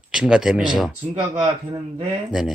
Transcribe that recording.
증가되면서. 네, 증가가 되는데 네네.